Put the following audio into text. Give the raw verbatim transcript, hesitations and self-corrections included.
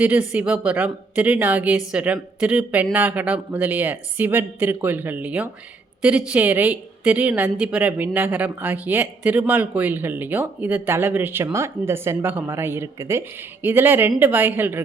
திரு சிவபுரம், திருநாகேஸ்வரம், திரு பெண்ணாகடம் முதலிய சிவன் திருக்கோயில்கள்லையும், திருச்சேறை, திருநந்திபுர விண்ணகரம் ஆகிய திருமால் கோயில்கள்லையும் இது தலவிருட்சமாக இந்த செண்பக மரம் இருக்குது. இதில் ரெண்டு வகைகள்.